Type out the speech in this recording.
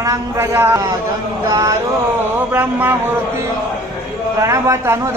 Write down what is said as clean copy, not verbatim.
प्रजा जंजारो ब्रह्ममूर्ती प्रणवतनु.